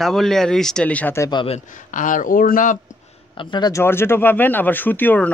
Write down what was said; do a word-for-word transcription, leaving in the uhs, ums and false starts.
Double লেয়ারের স্টাইলের সাথে পাবেন। আর ওড়না আপনারা জর্জেটও পাবেন, আবার সুতি ওড়না।